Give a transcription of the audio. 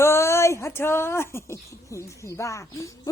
ยฮัทเชย ผีบ้า